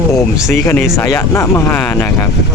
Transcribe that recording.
โอมศรีคเนสายะนะมหานะครับ